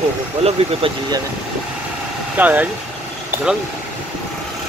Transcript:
اوہو، بلب بھی کوئی بھجی گیا نے۔ کیا ہویا جی؟ جلن۔